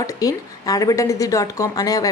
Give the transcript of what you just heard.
.in, adabiddanidhi.com అనే.